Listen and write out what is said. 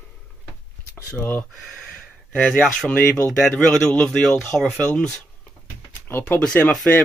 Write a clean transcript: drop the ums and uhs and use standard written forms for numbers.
So there's the Ash from the Evil Dead. I really do love the old horror films. I'll probably say my favourite.